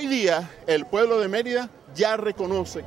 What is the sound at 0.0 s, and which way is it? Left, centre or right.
A man's voice, centre.